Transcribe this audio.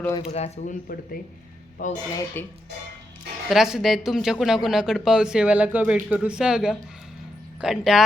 बघा, असं ऊन पडतंय, पाऊस नाही ते. तर असू द्या, तुमच्या कुणाकुणाकडे पाऊस आहे मला कमेंट करून सांगा. कंटाळा.